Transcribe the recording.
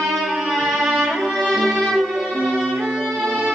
(no speech)